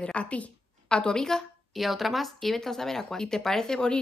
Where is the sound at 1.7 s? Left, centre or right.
Centre.